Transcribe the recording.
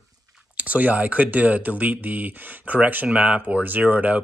So yeah, I could delete the correction map or zero it out.